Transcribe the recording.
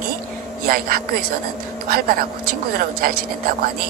이 아이가 학교에서는 또 활발하고 친구들하고 잘 지낸다고 하니.